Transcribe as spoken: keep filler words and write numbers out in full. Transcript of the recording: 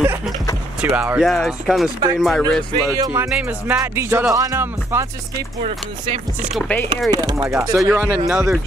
Two hours. Yeah, I just kind of sprained my wrist. Video. My name is Matt DiGiovanna. I'm a sponsored skateboarder from the San Francisco Bay Area. Oh my god. So you're on another